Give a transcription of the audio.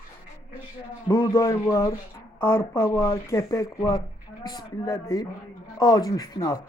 Buğday var, arpa var, kepek var. Bismillah deyip ağacın üstüne attı.